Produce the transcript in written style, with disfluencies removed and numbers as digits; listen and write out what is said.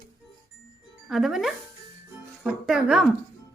അത് പിന്നെ ഒട്ടകം.